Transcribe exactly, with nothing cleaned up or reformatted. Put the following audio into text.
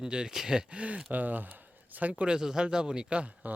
이제 이렇게 어, 산골에서 살다 보니까. 어,